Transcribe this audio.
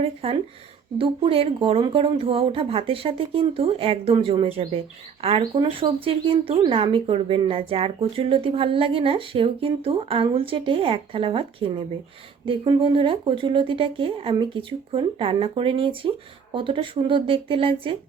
খান, দুপুরের গরম গরম ধোয়া ওঠা ভাতের সাথে কিন্তু একদম জমে যাবে। আর কোনো সবজির কিন্তু নামই করবেন না। যার কচুরলতি ভালো লাগে না সেও কিন্তু আঙুল চেটে এক থালা ভাত খেয়ে নেবে। দেখুন বন্ধুরা, কচুরলতিটাকে আমি কিছুক্ষণ রান্না করে নিয়েছি, কতটা সুন্দর দেখতে লাগছে।